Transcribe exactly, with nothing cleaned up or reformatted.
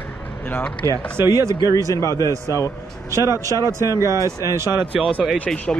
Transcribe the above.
You know? Yeah, so he has a good reason about this. So shout out, shout out to him, guys, and shout out to also H H W.